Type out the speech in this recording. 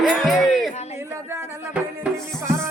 నీళ్ళ జాడల్ల బయలుదేరింది.